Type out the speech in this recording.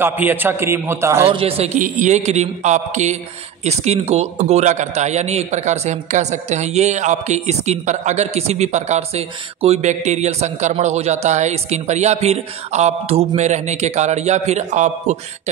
काफ़ी अच्छा क्रीम होता है। और जैसे कि ये क्रीम आपके स्किन को गोरा करता है, यानी एक प्रकार से हम कह सकते हैं ये आपके स्किन पर अगर किसी भी प्रकार से कोई बैक्टीरियल संक्रमण हो जाता है स्किन पर, या फिर आप धूप में रहने के कारण, या फिर आप।